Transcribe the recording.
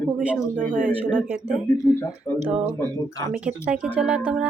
খুবই সুন্দর হয়েছিল খেতে। তো আমি খেতে থাকি, চলো আর তোমরা।